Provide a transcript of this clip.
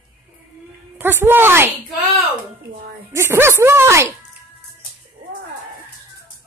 Press Y! Go! Why? Just press Y! Why?